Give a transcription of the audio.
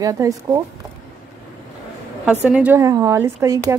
गया था इसको। हसन ने जो है हाल इसका ये क्या।